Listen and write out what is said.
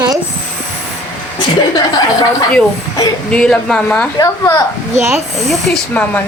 Yes. How about you? Do you love Mama? Opo. Yes. You kiss Mama.